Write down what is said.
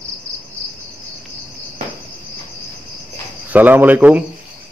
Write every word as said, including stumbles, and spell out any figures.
Assalamualaikum.